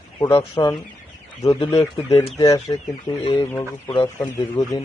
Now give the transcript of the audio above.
Production যদিও একটু দেরিতে আসে, কিন্তু এই মুরগির প্রোডাকশন দীর্ঘদিন।